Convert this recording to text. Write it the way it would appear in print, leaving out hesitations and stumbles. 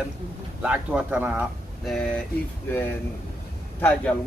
Lacagta waa tanaa, taaja.